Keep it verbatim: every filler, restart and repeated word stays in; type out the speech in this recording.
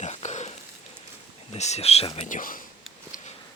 Так, десь я ще видів.